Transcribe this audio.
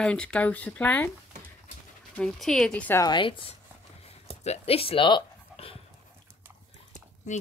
Going to go to plan when Tia decides that this lot